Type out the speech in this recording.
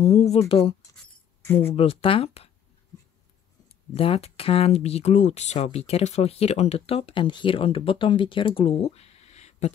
Movable top that can't be glued, so be careful here on the top and here on the bottom with your glue. But